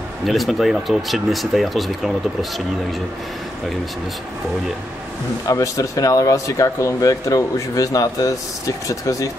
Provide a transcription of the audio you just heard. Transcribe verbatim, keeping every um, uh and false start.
Měli jsme tady na to tři dny si tady na to zvyknout, na to prostředí, takže, takže myslím, že v pohodě. A ve čtvrtfinále vás čeká Kolumbie, kterou už vy znáte z těch předchozích.